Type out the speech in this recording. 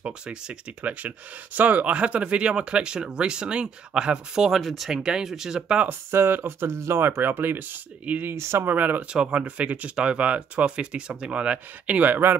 Xbox 360 collection. So I have done a video on my collection recently. I have 410 games, which is about a third of the library. I believe it's somewhere around about the 1200 figure, just over 1250, something like that. Anyway, around